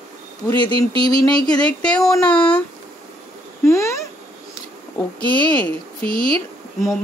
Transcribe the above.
पूरे दिन टीवी नहीं देखते हो ना? ओके, फिर।